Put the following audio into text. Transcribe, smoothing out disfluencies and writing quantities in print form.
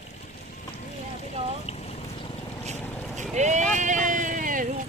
นี่ค่ะพี่น้อง เอ๊ ถูก